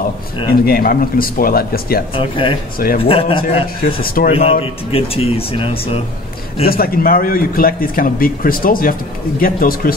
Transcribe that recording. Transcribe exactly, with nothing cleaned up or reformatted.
Yeah. In the game. I'm not going to spoil that just yet. Okay. So you have worlds here. Here's the story mode. We like a good tease, you know. So Just like in Mario, you collect these kind of big crystals. You have to get those crystals.